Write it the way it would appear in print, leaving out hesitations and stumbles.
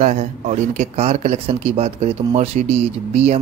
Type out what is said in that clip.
है। और इनके कार कलेक्शन की बात करें तो मर्सिडीज,